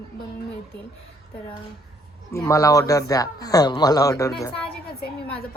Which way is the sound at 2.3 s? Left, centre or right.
Centre.